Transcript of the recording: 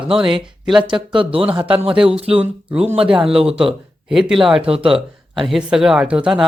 अर्णवने तिला चक्क दोन हातांमध्ये उचलून रूममध्ये आणलं होतं हे तिला आठवतं आणि हे सगळं आठवताना.